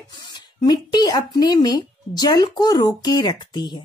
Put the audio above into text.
मिट्टी अपने में जल को रोके रखती है।